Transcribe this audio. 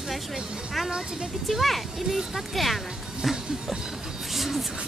Спрашивает, она у тебя питьевая или из-под крана?